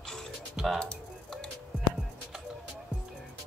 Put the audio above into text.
បាទ។